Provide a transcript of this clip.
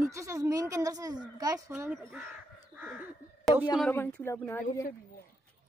नीचे से जमीन के अंदर से गाइस सोना निकल गया। अभी हम लोगों ने चूल्हा बना लिया।